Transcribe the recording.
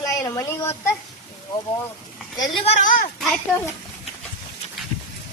ನಾ ಮನಿಗೆ ಹೋತ. ಜಲ್ದಿ ಬರೋ. ಆಯ್ತು.